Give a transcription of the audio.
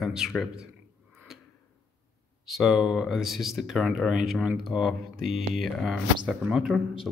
Script. So this is the current arrangement of the stepper motor. So